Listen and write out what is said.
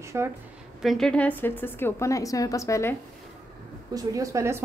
Shirt printed है, slits इसके open है। इसमें मेरे पास पहले कुछ वीडियोस पहले।